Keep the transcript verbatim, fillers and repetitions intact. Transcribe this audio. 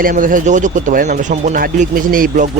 আমাদের সাথে যোগাযোগ করতে পারেন। আমরা সম্পূর্ণ হাইড্রোলিক মেশিনে এই ব্লক।